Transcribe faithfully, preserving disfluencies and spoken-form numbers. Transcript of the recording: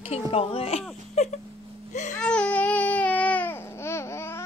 King Kong ấy.